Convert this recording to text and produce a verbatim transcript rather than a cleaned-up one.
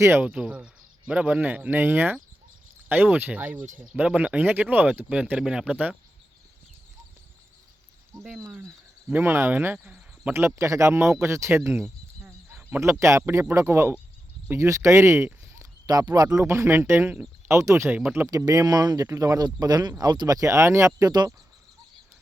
આવતું. હા. બરાબર ને? ને અહીંયા આવ્યું છે. આવ્યું છે. બરાબર ને? અહીંયા કેટલું આવે અત્યારે બેન આપણે ત્યાં? બે મણ. બે મણ આવે ને? મતલબ કે આખા ગામમાં આવું કશું છે જ નહીં. હા. મતલબ કે આપણી પ્રોડક્ટ યુઝ કરી તો આપણું આટલું પણ મેન્ટેન આવતું છે. મતલબ કે બે મણ જેટલું તમારું ઉત્પાદન આવતું. બાકી આ નહીં આપતો તો.